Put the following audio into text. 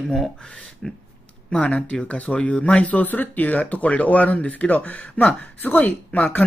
もう、まあなんていうかそういう埋葬するっていうところで終わるんですけど、まあすごい、まあ悲